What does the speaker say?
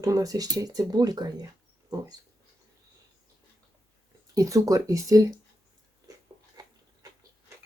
У нас іще й цибулька є. Ось. І цукор, і сіль.